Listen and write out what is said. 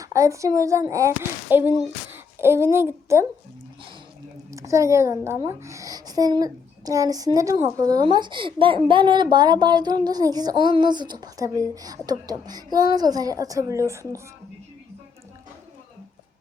Arkadaşım o yüzden evine gittim. Sonra geri döndü ama sinirim hopladı olmaz. Ben öyle bağıra bağıra durunca siz ona nasıl top atabiliyorsunuz? Top diyorum. Siz ona nasıl atabiliyorsunuz?